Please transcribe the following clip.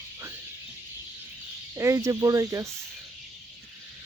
এই যে বড়ই গাছ।